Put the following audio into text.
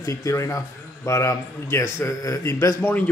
50 right now. But yes, invest more in